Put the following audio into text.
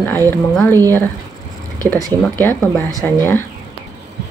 Air mengalir. Kita simak ya pembahasannya.